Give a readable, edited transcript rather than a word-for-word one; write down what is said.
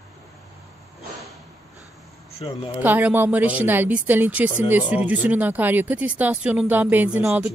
Şu anda Kahramanmaraş'ın Elbistan ilçesinde sürücüsünün akaryakıt istasyonundan benzin aldıktan